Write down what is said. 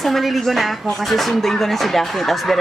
So maliligo na ako kasi sunduin ko na si Daphne. Tapos